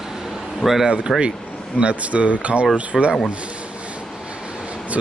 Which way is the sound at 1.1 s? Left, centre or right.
Centre.